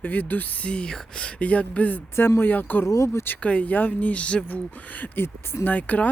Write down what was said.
Від усіх. Якби це моя коробочка, і я в ній живу. І найкраще.